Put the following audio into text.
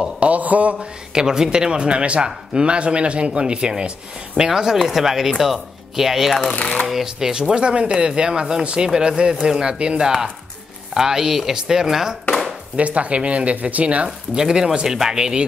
Ojo, que por fin tenemos una mesa más o menos en condiciones. Venga, vamos a abrir este paquetito que ha llegado desde, supuestamente desde Amazon, sí, pero es desde una tienda ahí externa, de estas que vienen desde China. Ya que tenemos el paquete.